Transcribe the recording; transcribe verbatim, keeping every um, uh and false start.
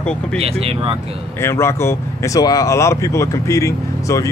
Yes, Competing too? and Rocco. And Rocco. And so uh, a lot of people are competing. So if you